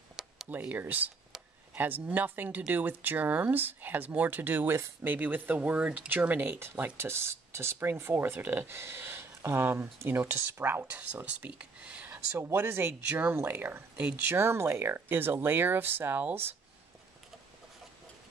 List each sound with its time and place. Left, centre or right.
0.1 s a sound: centre
0.5 s speech: right
10.9 s speech: centre
12.4 s speech: right